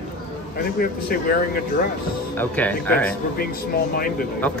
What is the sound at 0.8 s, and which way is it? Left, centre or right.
Speech, left.